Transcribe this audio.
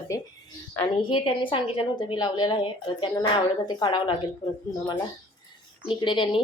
ते. आणि हे त्यांनी सांगितलेलं होतं, मी लावलेलं आहे. त्यांना नाही आवडलं तर ते काढावं लागेल परत पुन्हा मला. इकडे त्यांनी.